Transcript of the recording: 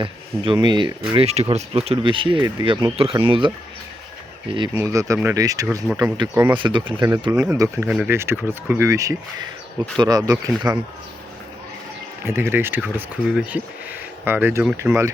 জমি রেজিস্ট্রি খরচ প্রচুর বেশি। এদিকে আপনার উত্তরখান মৌজা, এই মৌজাতে আপনার রেজিস্ট্রি খরচ মোটামুটি কম আছে দক্ষিণখানের তুলনায়। দক্ষিণখানের রেজিস্ট্রি খরচ খুবই বেশি। উত্তরা, দক্ষিণখান এদিকে রেজিস্ট্রি খরচ খুবই বেশি। আর এই জমিটির মালিক।